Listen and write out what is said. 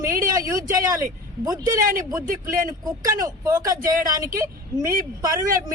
Media use చేయాలి. బుద్ధి లేని కుక్కను ఫోకస్ చేయడానికి మీ పరువే.